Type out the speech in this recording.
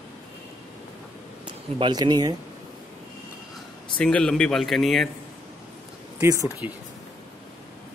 Balcony है, single लंबी balcony है 30 फुट की।